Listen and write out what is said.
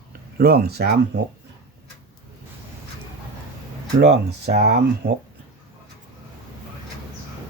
ร่อง36ร่อง36